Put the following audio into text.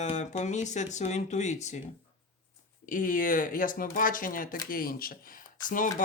По місяцю інтуїцію і яснобачення, і таке інше.